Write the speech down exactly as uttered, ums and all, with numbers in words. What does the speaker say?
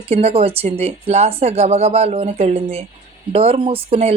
కిందకు వచ్చింది. లాస్య గబగబా లోనికెళ్ళింది. డోర్ మూసుకునే.